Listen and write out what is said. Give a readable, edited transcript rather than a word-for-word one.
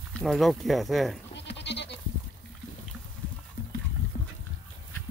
Noj zaub kiag xwb.